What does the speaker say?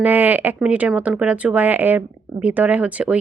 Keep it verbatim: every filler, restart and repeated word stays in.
মানে এক মিনিটের মতন করে চুবায়া এর ভিতরে হচ্ছে ওই।